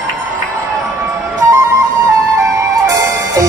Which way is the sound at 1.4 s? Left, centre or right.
Right.